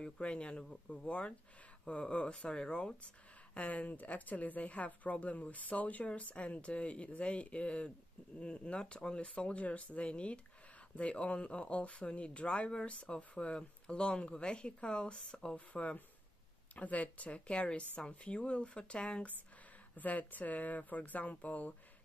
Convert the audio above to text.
Ukrainian roads. And actually they have problem with soldiers, and they not only soldiers they need, they also need drivers of long vehicles of that carries some fuel for tanks, that for example